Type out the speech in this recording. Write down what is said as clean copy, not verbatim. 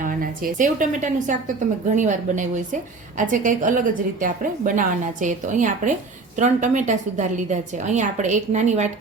બનાવવાના છે. સેવ ટમેટાનું શાક તો તમે ઘણીવાર બનાવ્યું હશે, આજે કંઈક અલગ જ રીતે આપણે બનાવવાના છે. તો અહીંયા આપણે 3 ટમેટા સુધાર લીધા છે. અહીંયા આપણે એક નાની વાટકી.